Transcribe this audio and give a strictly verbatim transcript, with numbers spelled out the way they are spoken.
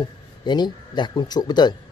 Yang ni dah kuncup betul.